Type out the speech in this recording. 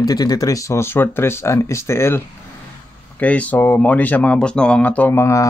2023, so Swertres and STL. Okay, so mao ni siya mga boss no, ang ato ang mga